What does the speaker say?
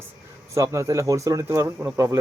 So আপনারা চাইলে হোলসেলও নিতে পারবেন, কোনো প্রবলেম।